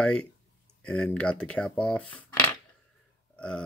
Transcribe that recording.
Tight and got the cap off.